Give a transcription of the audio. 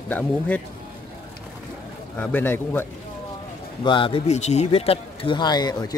Đã múm hết. Bên này cũng vậy. Và cái vị trí vết cắt thứ hai ở trên.